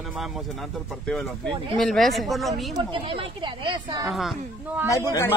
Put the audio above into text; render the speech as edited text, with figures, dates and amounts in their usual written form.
Es más emocionante el partido de los niños. Mil veces. Es por lo mismo. Porque no hay malcriadeza. Ajá. No hay. Es